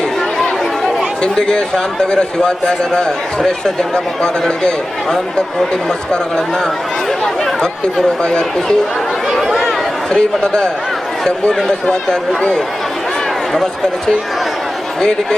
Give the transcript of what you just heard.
ಸಿಂದಿಗೆ ಶಾಂತವೀರ ಶಿವಾಚಾರ್ಯರ ಶ್ರೇಷ್ಠ ಜಂಗಮ ಪಾದಗಳಿಗೆ ಅನಂತ ಕೋಟಿ ನಮಸ್ಕಾರಗಳನ್ನು ಭಕ್ತಿಪೂರ್ವಕವಾಗಿ ಅರ್ಪಿಸಿ, ಶ್ರೀಮಠದ ಶಂಭುಲಿಂಗ ಶಿವಾಚಾರ್ಯರಿಗೂ ನಮಸ್ಕರಿಸಿ, ವೇದಿಕೆ.